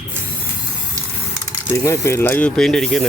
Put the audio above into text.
இதுக்கு மாதிரி இப்போ லைவ் பெயிண்ட் அடிக்க.